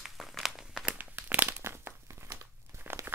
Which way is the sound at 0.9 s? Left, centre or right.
Right.